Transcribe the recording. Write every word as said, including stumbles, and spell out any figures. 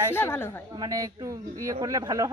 ভালো হয়, মানে একটু ইয়ে করলে ভালো হয়।